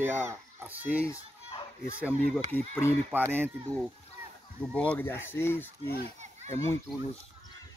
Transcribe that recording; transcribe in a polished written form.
A Assis, esse amigo aqui, primo e parente do blog de Assis, que é muito nos.